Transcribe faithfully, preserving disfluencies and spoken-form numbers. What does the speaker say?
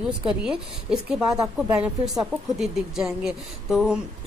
Use करिए, इसके बाद आपको बेनिफिट्स आपको खुद ही दिख जाएंगे। तो।